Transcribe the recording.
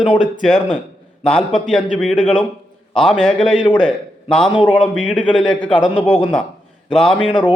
ോട് ചേർന്ന് 45 വീടുകളും ആ മേഖലയിലൂടെ 400ഓളം വീടുകളിലേക്ക് കടന്നു പോകുന്ന ഗ്രാമീണ.